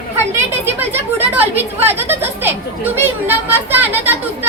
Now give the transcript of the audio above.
100 डेसिबलच्या पुढे डॉल्बी वाजतच असते. तुम्ही मस्त आनंदात.